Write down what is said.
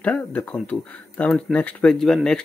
ଦେଖନ୍ତୁ। ତାପରେ next page ଯିବା। ନେକ୍ସଟ।